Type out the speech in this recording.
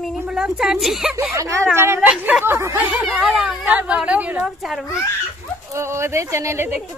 Mini blog ছাড়ছি আর আমরা বড় ব্লগ ছাড়বো। ওদের চ্যানেলে দেখতে।